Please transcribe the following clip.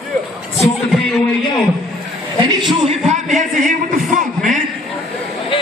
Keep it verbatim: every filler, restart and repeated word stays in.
Smoke the pain away, yo. Any true hip hop heads in here? What the fuck, man?